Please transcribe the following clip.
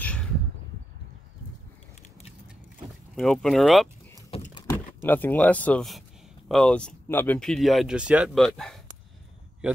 We open her up. Nothing less of, well, it's not been PDI'd just yet, but you got